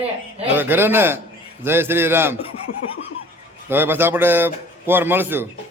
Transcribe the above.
હવે ઘરે ને? જય શ્રી રામ. તો હવે પાછા આપણે પોર મળશું.